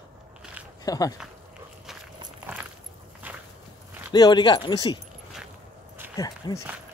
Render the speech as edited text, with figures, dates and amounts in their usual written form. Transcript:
Come on. Leo, what do you got? Let me see. Here, let me see.